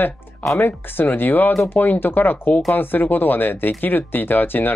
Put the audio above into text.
アメックスのリワードポイントから交換することがね、できるっていった形になる。